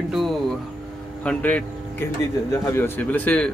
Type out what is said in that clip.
Into 100 କେନ୍ତି ଯାହା ବି ଅଛେ ବେଲେ ସେ।